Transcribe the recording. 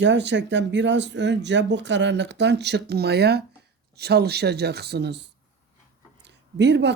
Gerçekten biraz önce bu karanlıktan çıkmaya çalışacaksınız. Bir bak.